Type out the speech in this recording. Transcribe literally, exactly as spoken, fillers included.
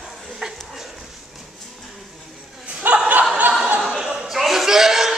Jonathan!